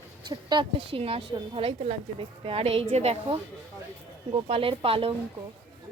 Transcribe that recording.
ছোট্ট একটা সিংহাসন, ভালোই তো লাগছে দেখতে। আর এই যে দেখো গোপালের পালঙ্ক।